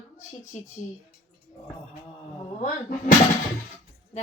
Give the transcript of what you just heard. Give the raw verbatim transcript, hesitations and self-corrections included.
ছি ছি ছি, ভগবান।